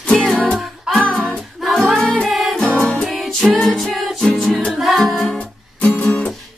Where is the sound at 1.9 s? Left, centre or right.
Centre.